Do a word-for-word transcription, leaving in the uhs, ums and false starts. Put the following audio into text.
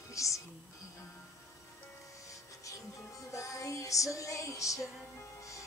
We see. A kingdom of isolation.